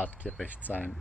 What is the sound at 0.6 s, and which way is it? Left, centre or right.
Speech, left.